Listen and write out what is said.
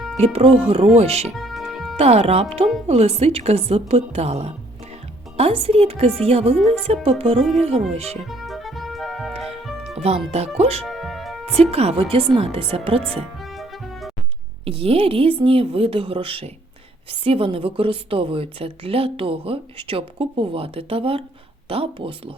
І про гроші. Та раптом лисичка запитала: а звідки з'явилися паперові гроші? Вам також цікаво дізнатися про це? Є різні види грошей. Всі вони використовуються для того, щоб купувати товар та послуги.